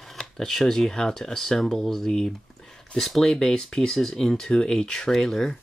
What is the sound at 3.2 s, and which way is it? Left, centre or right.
Speech, centre.